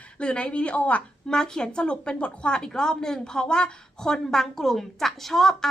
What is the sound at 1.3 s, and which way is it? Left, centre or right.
Speech, centre.